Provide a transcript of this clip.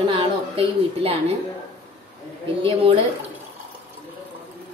ആളൊക്കെ ഈ വീട്ടിലാണ്. വലിയ മോള്.